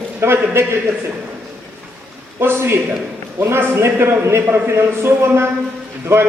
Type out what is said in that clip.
Давайте декілька цифр. Освіта. У нас не профінансована 2.